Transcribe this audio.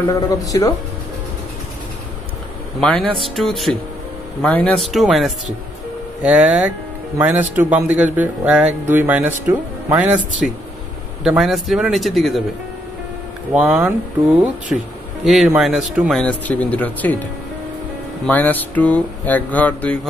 লেখাটা কত ছিল? -2 3, -2 -3, 1 -2 বাম দিকে আসবে, 1 2 -2 -3, এটা -3 মানে নিচের দিকে যাবে, 1 2 3, এর -2 -3 বিন্দুটা হচ্ছে এইটা, -2 এক ঘর দুই ঘর।